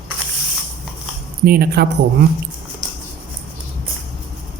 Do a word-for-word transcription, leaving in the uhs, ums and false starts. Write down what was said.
นี่นะครับผม